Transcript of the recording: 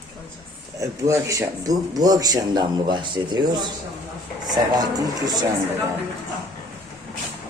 Kalacağız. Bu akşam, bu akşamdan mı bahsediyoruz? Sabah değil ki şu anda.